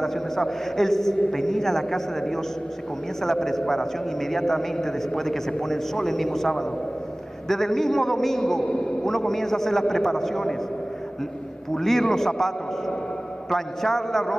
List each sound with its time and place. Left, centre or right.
0.0 s a man's voice: centre
11.7 s a man's voice: centre